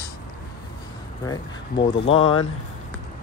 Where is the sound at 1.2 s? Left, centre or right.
Centre.